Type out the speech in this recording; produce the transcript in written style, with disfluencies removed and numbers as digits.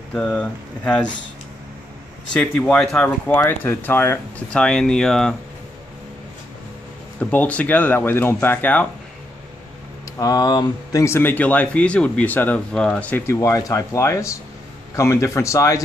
It has safety wire tie required to tie in the bolts together. That way they don't back out. Things to make your life easier would be a set of safety wire tie pliers. Come in different sizes.